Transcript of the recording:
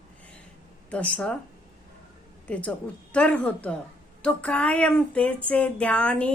तसं त्याचं उत्तर होतं, तो कायम तेचे ध्यानी.